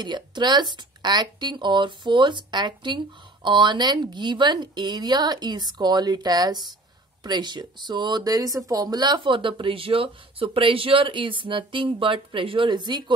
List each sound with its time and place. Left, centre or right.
0.0 s speech: right